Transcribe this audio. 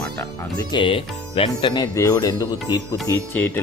అందుకే వెంటనే దేవుడు ఎందుకు తీర్పు తీర్చేయటం.